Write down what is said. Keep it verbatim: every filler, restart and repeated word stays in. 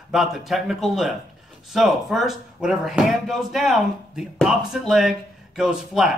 about the technical lift. So first, whatever hand goes down, the opposite leg goes flat.